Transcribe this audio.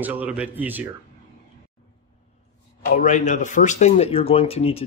A little bit easier. All right, now the first thing that you're going to need to